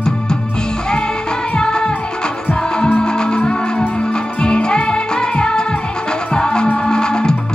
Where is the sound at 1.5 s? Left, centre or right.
Left.